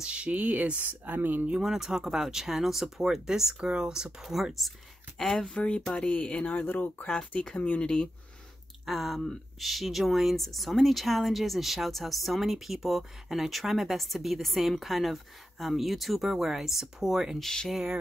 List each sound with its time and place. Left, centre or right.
0.0 s speech: right
0.4 s speech: right
1.6 s speech: centre
5.9 s speech: left
6.4 s speech: left
7.8 s speech: centre
8.8 s speech: centre
17.4 s speech: centre